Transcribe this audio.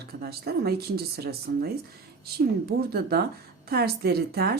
Arkadaşlar ama ikinci sırasındayız. Şimdi burada da tersleri ters.